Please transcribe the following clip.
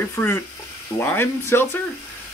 Grapefruit lime seltzer?